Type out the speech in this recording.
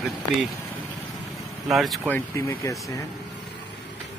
इतनी large quantity में कैसे हैं।